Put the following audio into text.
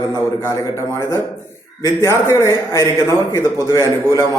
ഒരു കാലഘട്ടമാണിത്. വിദ്യാർത്ഥികളെ ആയിരിക്കുന്നവർക്ക് ഇത് പൊതുവെ അനുകൂലമാണ്.